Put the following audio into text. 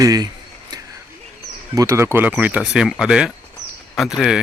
ಈ ಭೂತದ ಕೋಲ ಕುಣಿತ ಸೇಮ್ ಅದೇ, ಆದರೆ.